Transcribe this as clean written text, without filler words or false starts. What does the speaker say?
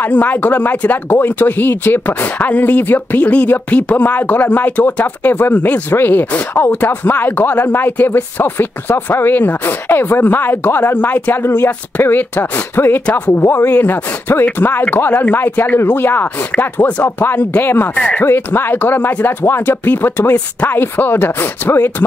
My God Almighty, that go into Egypt and lead your people, my God Almighty, out of every misery, out of, my God Almighty, every suffering, every, my God Almighty, hallelujah, spirit of worrying, spirit, my God Almighty, hallelujah, that was upon them, spirit, my God Almighty, that want your people to be stifled, spirit,